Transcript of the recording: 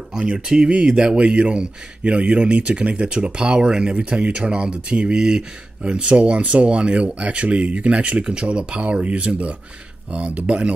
On your TV. That way you don't need to connect it to the power, and every time you turn on the TV and so on, you can actually control the power using the button.